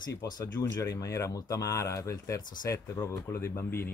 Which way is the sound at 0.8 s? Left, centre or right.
Left.